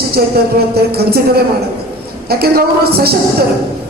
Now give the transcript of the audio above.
ಚೇತನರು ಅಂತೇಳಿ ಕನ್ಸಿಡರೇ ಮಾಡಲ್ಲ. ಯಾಕೆಂದ್ರೆ ಅವರು ಸಶಕ್ತರು.